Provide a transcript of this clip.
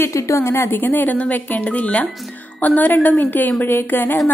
ഇട്ടിട്ടും അങ്ങനെ അധികം നേരമൊന്നും വെക്കേണ്ടതില്ല. 1-2 മിനിറ്റ് കഴിയുമ്പോഴേക്ക് തന്നെ അത്